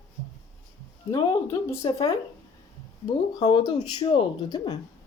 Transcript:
Ne oldu? Bu sefer bu havada uçuyor oldu, değil mi?